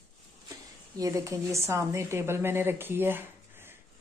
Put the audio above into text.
ये देखें जी, सामने टेबल मैंने रखी है।